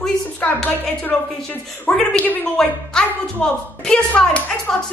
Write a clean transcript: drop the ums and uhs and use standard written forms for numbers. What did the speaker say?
Please subscribe, like, and turn notifications. We're gonna be giving away iPhone 12, PS5, Xbox.